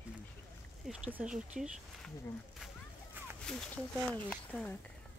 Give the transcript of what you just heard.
Jeszcze zarzucisz? Nie wiem. Jeszcze zarzuć, tak.